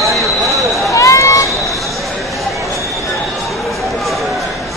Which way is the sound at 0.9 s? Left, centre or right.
Left.